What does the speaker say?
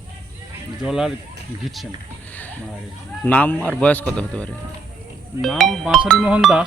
জল আর ঘিরছে না, মারা গেছে। নাম আর বয়স কত হতে পারে? নাম বাঁশরী মোহন দাস।